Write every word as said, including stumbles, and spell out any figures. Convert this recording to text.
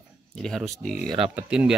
Jadi harus dirapetin biar.